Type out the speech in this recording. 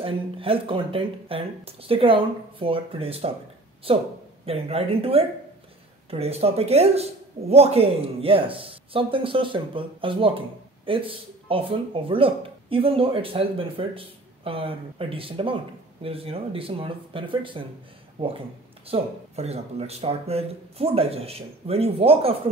and health content, and stick around for today's topic. So, getting right into it, today's topic is walking. Yes, something so simple as walking. It's often overlooked, even though its health benefits are a decent amount. There's, a decent amount of benefits in walking. So, for example, let's start with food digestion. When you walk after